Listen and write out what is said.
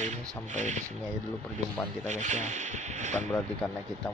Ini sampai di sini aja dulu perjumpaan kita guys ya. Bukan berarti karena kita